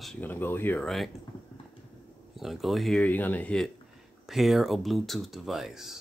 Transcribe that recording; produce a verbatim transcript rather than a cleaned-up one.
You're gonna go here, right? You're gonna go here, you're gonna hit pair a Bluetooth device.